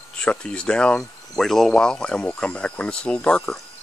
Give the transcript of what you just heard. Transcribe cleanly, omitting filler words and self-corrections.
Shut these down, wait a little while, and we'll come back when it's a little darker.